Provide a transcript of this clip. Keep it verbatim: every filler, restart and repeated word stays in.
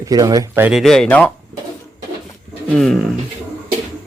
พี่น้องเอ้ยไปเรื่อยๆเนาะ อืม